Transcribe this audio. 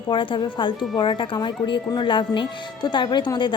পড়াতে হবে, ফালতু পড়াটা কামাই করিয়ে কোনো লাভ নেই। তো তারপরে তোমাদের।